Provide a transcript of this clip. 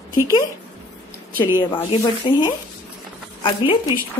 ठीक है, चलिए अब आगे बढ़ते हैं। अगले पृष्ठ।